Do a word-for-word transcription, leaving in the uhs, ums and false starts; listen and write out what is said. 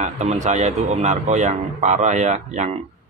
Teman saya itu Om Narko yang parah ya, yang.